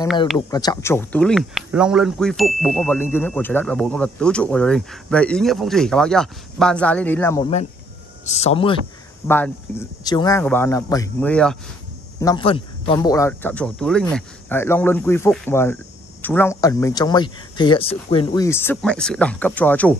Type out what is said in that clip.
Hôm nay được đục là chạm trổ tứ linh, long lân quy phụng, bốn con vật linh thiêng nhất của trời đất và bốn con vật tứ trụ của trời đất. Về ý nghĩa phong thủy các bác nhá. Bàn dài lên đến là 1m60, bàn chiều ngang của bàn là 75 phân, toàn bộ là chạm trổ tứ linh này. Đấy, long lân quy phụng và chú long ẩn mình trong mây, thể hiện sự quyền uy, sức mạnh, sự đẳng cấp cho chủ.